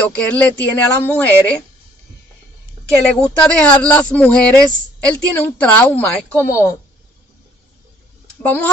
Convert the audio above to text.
Que él le tiene a las mujeres, que le gusta dejar las mujeres. Él tiene un trauma, es como, vamos.